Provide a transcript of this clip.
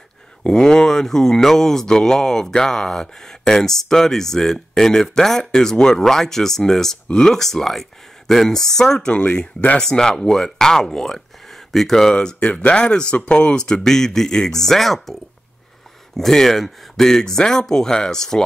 One who knows the law of God and studies it, and if that is what righteousness looks like, then certainly that's not what I want. Because if that is supposed to be the example, then the example has flaws.